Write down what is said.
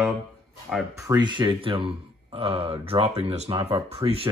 I appreciate them dropping this knife. I appreciate